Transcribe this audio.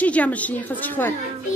Aşaycamız şimdi, qızçıqlar.